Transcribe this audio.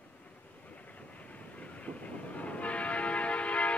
(no speech)